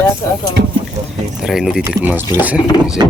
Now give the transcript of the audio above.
তারা এই নদী থেকে মাছ ধরেছে। এই যে।